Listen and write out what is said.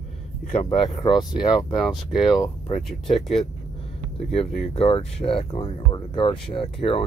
You come back across the outbound scale, print your ticket to give to your guard shack on or the guard shack here on.